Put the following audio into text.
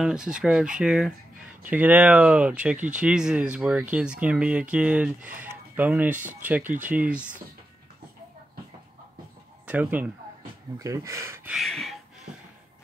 Comment, subscribe, share. Check it out. Chuck E. Cheese's, where kids can be a kid. Bonus Chuck E. Cheese token. Okay.